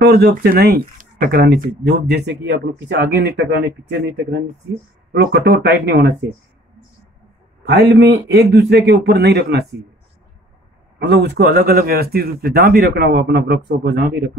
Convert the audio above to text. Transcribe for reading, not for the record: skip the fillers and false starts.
कठोर जॉब से नहीं टकरानी चाहिए। जॉब जैसे कि आप लोग किसी आगे नहीं टकरानी, पीछे नहीं टकरानी चाहिए, मतलब कठोर टाइट नहीं होना चाहिए। फाइल में एक दूसरे के ऊपर नहीं रखना चाहिए, मतलब उसको अलग अलग व्यवस्थित रूप से जहाँ भी रखना हो, अपना वर्कशॉप हो जहाँ भी रखना।